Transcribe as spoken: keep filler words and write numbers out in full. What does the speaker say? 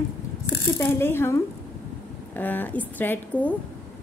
सबसे पहले हम इस थ्रेड को।